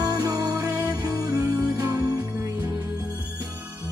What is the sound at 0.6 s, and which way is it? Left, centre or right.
Music, right.